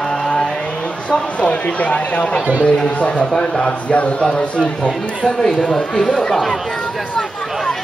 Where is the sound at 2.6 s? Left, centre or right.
Left.